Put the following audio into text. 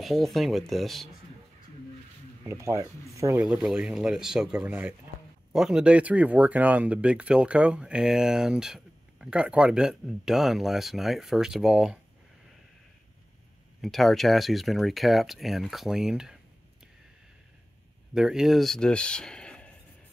Whole thing with this and apply it fairly liberally and let it soak overnight. Welcome to day 3 of working on the big Philco, and I got quite a bit done last night. First of all, entire chassis has been recapped and cleaned. There is this